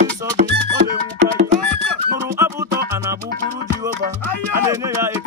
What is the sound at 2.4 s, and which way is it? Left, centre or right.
Music, centre.